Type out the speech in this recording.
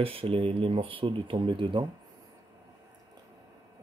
Les morceaux de tomber dedans.